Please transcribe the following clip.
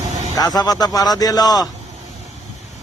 কাঁচা পাতা পাড়া দিয়ে ল।